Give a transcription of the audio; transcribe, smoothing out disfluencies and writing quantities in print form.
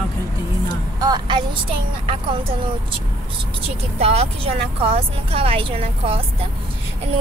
Ó, a gente tem a conta no TikTok, Joana Costa, no Kwai, Joana Costa, no